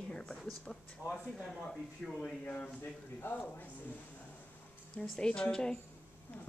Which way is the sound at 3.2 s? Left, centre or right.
Left.